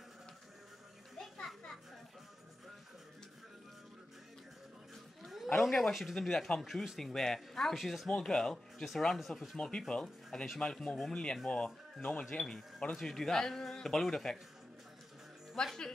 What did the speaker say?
Big fat fat. I don't get why she doesn't do that Tom Cruise thing where, because she's a small girl, just surround herself with small people, and then she might look more womanly and more normal, do you get me? Why don't she do that? The Bollywood effect. Why should